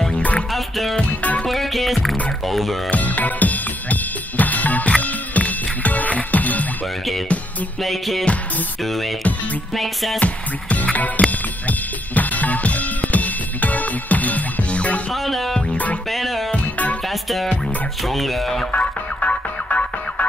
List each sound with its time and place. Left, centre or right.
0.1 s music: left
0.5 s music: centre
2.4 s speech: centre
2.9 s drum kit: left
7.8 s speech: centre
10.1 s music: left
11.2 s drum kit: left
15.2 s speech: centre
15.7 s music: left
16.1 s music: centre
16.5 s music: left
18.0 s speech: centre
18.7 s music: left